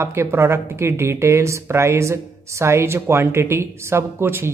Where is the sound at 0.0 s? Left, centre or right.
Right.